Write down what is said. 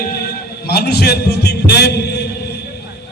মানুষের প্রতি প্রেম।